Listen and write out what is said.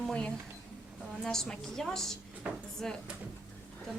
Ми наш макіяж з.